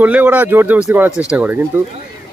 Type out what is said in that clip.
করলে ওরা জোর জবরদস্তি করার চেষ্টা করে, কিন্তু।